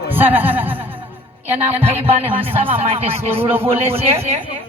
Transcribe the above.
સરસ. એના ફઈબાને હસાવવા માટે સોરુડો બોલે છે.